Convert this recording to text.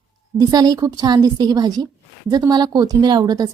दिसायलाही खूप छान दिसते ही भाजी. जर तुम्हाला कोथिंबीर आवडत असेल.